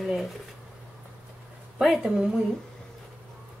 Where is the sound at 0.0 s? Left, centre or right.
Centre.